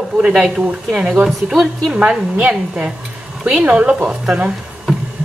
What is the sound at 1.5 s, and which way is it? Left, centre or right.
Speech, centre.